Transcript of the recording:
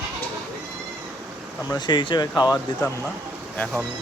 আমরা সেই হিসেবে খাবার দিতাম না। এখন।